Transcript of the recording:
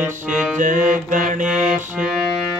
Jai Ganesh.